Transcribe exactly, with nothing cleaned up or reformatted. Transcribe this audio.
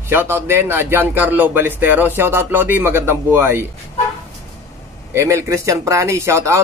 Shoutout din uh, Giancarlo Balestero. Shoutout Lodi, magandang buhay. M L Christian Prani, shoutout.